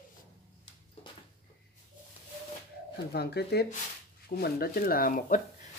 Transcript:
Thành phần kế tiếp của mình đó chính là một ít.